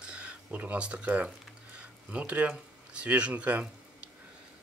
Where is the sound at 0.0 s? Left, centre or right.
Centre.